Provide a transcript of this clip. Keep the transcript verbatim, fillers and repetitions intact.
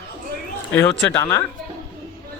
এই হচ্ছে ডানা।